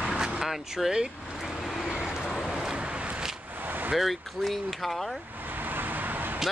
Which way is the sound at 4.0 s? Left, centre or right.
Centre.